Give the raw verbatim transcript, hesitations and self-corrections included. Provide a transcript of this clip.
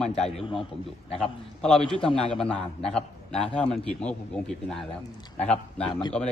มั่นใจในลูกน้องผมอยู่นะครับเพราะเราเป็นชุดทำงานกันมานานนะครับนะถ้ามันผิดมันก็คงผิดไปนานแล้วนะครับนะมันก็ไม่ได้